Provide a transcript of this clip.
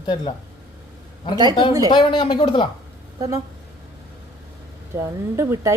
തരില്ല. മിഠായി തിന്നില്ലേ? മിഠായി വേണമെങ്കിൽ അമ്മയ്ക്ക് കൊടുത്തലാ. തന്നോ. രണ്ട് മിഠായി.